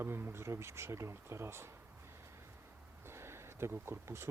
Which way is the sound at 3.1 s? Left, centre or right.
Right.